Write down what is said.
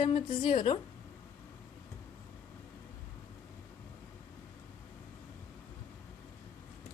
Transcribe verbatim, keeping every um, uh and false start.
Diziyorum.